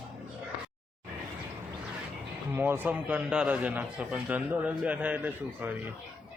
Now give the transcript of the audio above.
મોસમ કંટાળાજનક છે, પણ ધંધો લઈને બેઠા એટલે શું કરીએ?